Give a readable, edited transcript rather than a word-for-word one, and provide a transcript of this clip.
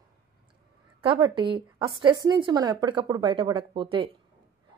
కాబట్టి ఆ స్ట్రెస్ నుంచి మనం ఎప్పటికప్పుడు బయటపడకపోతే.